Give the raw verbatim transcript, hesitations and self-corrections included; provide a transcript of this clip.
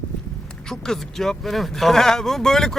Çok kazık, cevap veremedim. Tamam. Bu böyle.